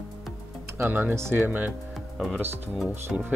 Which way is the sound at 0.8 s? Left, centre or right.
Right.